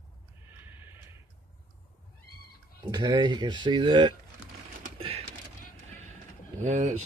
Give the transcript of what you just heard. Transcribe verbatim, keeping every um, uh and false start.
Okay, you can see that. And it's